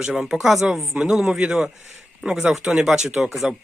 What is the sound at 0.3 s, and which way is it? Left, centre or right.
Speech, centre.